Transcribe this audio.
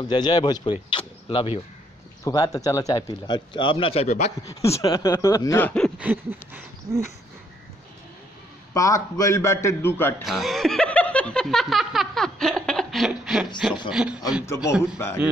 जय जय Bhojpuri, love you फूफा। तो चलो चाय पी लो। अच्छा, अब ना चाहिए भाग ना। पाक गइल बाटे 2 कट्ठा। अभी तो बहुत बा।